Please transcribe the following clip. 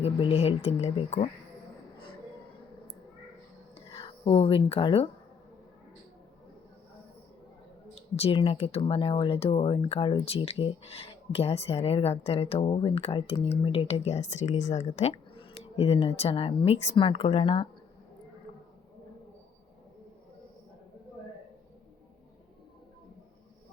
ಬಿಳಿ ಎಳ್ಳು ತಿನ್ನಲೇಬೇಕು. ಹೂವಿನ ಕಾಳು ಜೀರ್ಣಕ್ಕೆ ತುಂಬಾ ಒಳ್ಳೆಯದು. ಹೂವಿನ ಕಾಳು, ಜೀರಿಗೆ, ಗ್ಯಾಸ್ ಯಾರ್ಯಾರಿಗೆ ಆಗ್ತಾ ಇರುತ್ತೋ ಹೂವಿನ ಕಾಳು ತಿನ್ನಿ, ಇಮಿಡಿಯೇಟಾಗಿ ಗ್ಯಾಸ್ ರಿಲೀಸ್ ಆಗುತ್ತೆ. ಇದನ್ನು ಚೆನ್ನಾಗಿ ಮಿಕ್ಸ್ ಮಾಡ್ಕೊಳ್ಳೋಣ.